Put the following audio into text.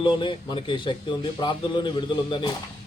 మనకి శక్తి ఉంది, ప్రార్థనలోనే విడుదల ఉందని.